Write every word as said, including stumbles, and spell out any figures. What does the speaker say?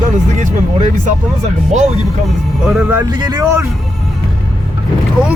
Hızlı geçmem. Oraya bir saplanırsak mal gibi kalırız burada. Ara ralli geliyor.